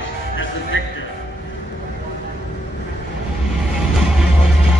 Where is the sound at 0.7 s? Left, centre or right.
Left.